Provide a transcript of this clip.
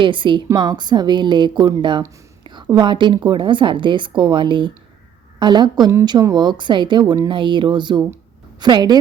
చేసి మార్క్స్ అవి లేకుండా వాటిని కూడా సర్దేసుకోవాలి. అలా కొంచెం వర్క్స్ అయితే ఉన్నాయి ఈరోజు. ఫ్రైడే.